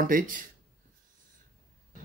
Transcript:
Advantage.